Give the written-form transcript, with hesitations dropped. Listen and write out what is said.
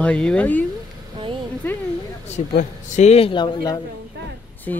Ahí, ve. Ahí. ¿En serio? Sí, pues. Sí, sí.